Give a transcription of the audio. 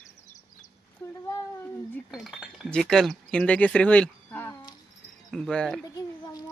जिकल, हिंद केसरी होईल. बर.